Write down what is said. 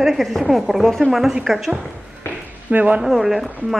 Hacer ejercicio como por 2 semanas y cacho. Me van a doler.